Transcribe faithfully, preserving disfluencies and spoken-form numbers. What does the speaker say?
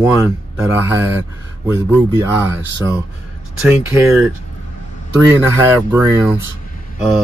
One that I had with ruby eyes. So ten karat, three and a half grams. Uh,